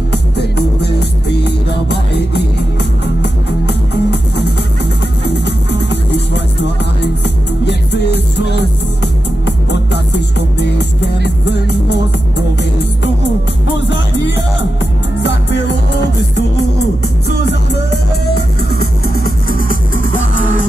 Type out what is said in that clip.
Denn du bist wieder bei ihm. Ich weiß nur eins, jetzt ist Schluss. Und dass ich um dich kämpfen muss. Wo bist du? Wo seid ihr? Sag mir, wo bist du? Zusammen.